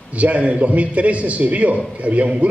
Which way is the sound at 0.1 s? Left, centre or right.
Right.